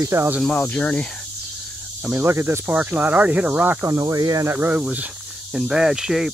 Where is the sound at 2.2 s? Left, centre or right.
Right.